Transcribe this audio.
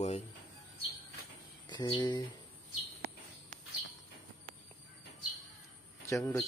OK ចឹងដូច។